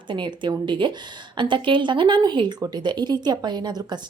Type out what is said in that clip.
ಹಾಕ್ತಾನೆ ಇರ್ತೀಯ ಉಂಡಿಗೆ ಅಂತ ಕೇಳಿದಾಗ ನಾನು ಹೇಳ್ಕೊಟ್ಟಿದ್ದೆ. ಈ ರೀತಿ ಅಪ್ಪ ಏನಾದರೂ ಕಷ್ಟ.